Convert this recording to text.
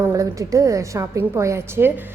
அவங்கள விட்டுட்டு ஷாப்பிங் போயாச்சு.